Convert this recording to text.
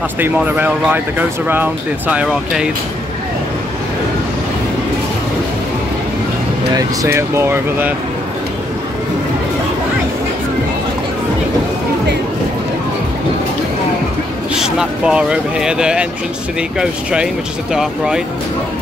That's the monorail ride that goes around the entire arcade. Yeah, you can see it more over there. Snack bar over here, the entrance to the ghost train, which is a dark ride.